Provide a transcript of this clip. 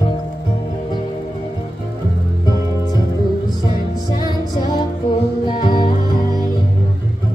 带着不闪闪着过来。